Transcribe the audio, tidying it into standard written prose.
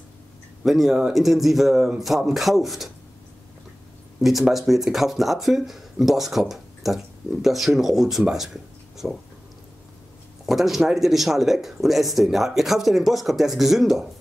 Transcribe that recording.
Wenn ihr intensive Farben kauft, wie zum Beispiel jetzt ihr kauft einen Apfel, einen Boskop, das ist schön rot zum Beispiel. So. Und dann schneidet ihr die Schale weg und esst den. Ja, ihr kauft ja den Boskop, der ist gesünder.